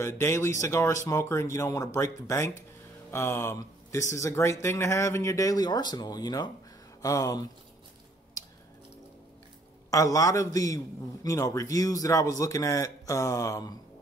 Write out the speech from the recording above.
A daily cigar smoker and you don't want to break the bank, this is a great thing to have in your daily arsenal, you know. A lot of the, you know, reviews that I was looking at,